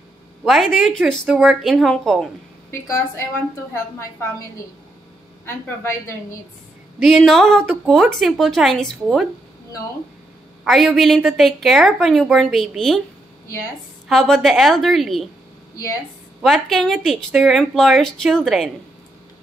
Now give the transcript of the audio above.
Why do you choose to work in Hong Kong? Because I want to help my family and provide their needs. Do you know how to cook simple Chinese food? No. Are you willing to take care of a newborn baby? Yes. How about the elderly? Yes. What can you teach to your employer's children?